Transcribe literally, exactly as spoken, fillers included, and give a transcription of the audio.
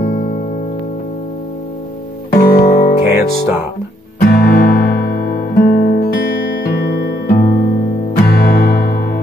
Can't stop.